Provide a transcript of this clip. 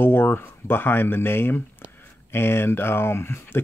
Lore behind the name, and the